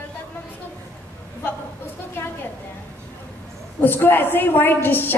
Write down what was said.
Ma'am उसको क्या कहते हैं? उसको ऐसे ही व्हाइट डिस्चार्ज।